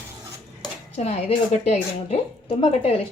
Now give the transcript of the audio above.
ಚೆನ್ನಾಗಿದೆ. ಇವಾಗ ಗಟ್ಟಿಯಾಗಿದೆ ನೋಡಿರಿ, ತುಂಬ ಗಟ್ಟಿಯಾಗಿಲ್ಲ.